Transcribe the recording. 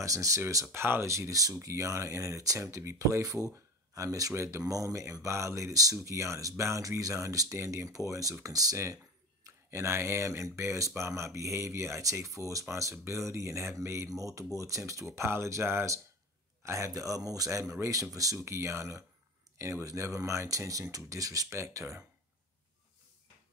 My sincerest apology to Sukihana. In an attempt to be playful, I misread the moment and violated Sukihana's boundaries. I understand the importance of consent, and I am embarrassed by my behavior. I take full responsibility and have made multiple attempts to apologize. I have the utmost admiration for Sukihana, and it was never my intention to disrespect her.